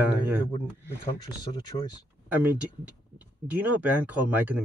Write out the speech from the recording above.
It wouldn't be conscious sort of choice. I mean, do you know a band called Mike and the